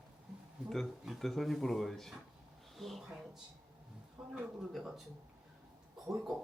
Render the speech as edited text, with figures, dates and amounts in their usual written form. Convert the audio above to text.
이따 선이 보러 가야지. 보러 가야지. 선이 얼굴을 내가 지금 거의.